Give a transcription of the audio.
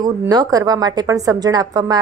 ન કરવા માટે પણ સમજણ આપવામાં.